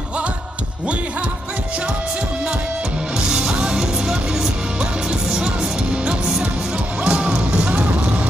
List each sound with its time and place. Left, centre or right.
3.3 s music: centre
6.0 s music: centre